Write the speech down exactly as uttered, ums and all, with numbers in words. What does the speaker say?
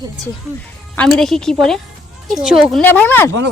আমি দেখি কি পরে। এই চোখ নে ভাই মার।